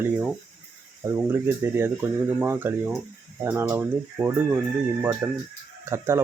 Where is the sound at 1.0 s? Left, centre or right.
Centre.